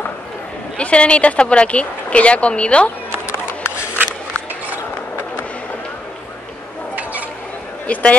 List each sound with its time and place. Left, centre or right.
0.7 s speech: centre
7.0 s a sound: right
7.8 s speech: left